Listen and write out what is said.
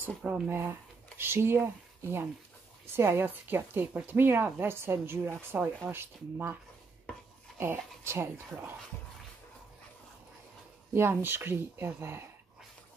Pra me shije janë si ajo si kjo tepër të mira, veç se ngjyra kësaj është ma e qeltë pra. Janë shkri edhe.